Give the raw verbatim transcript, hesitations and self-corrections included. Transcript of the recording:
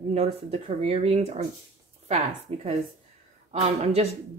Notice that the career readings are fast because um, I'm just